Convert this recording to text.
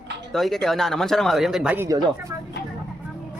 તો એ કે ના ના, મને શરમ આવે એમ કહીને ભાગી ગયો. જો.